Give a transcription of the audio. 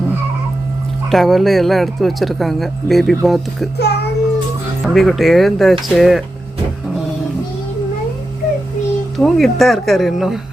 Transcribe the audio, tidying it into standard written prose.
Towel எல்லாம் எடுத்து வச்சுருக்காங்க பேபி பாத்துக்கு. தம்பிக்குட்டி எழுந்தாச்சு, தூங்கிட்டு தான் இருக்கார் இன்னும்.